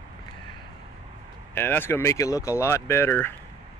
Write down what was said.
And that's going to make it look a lot better.